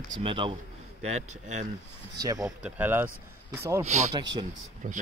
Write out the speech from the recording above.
It's made of that and shape of the palace. It's all protections.